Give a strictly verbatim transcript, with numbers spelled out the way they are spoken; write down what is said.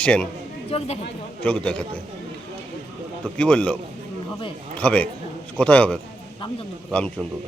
এসছেন? চোখ দেখাতে। চোখ দেখাতে। তো কি বললো? হবে। হবে। কোথায় হবে? রামচন্দ্র। রামচন্দ্র।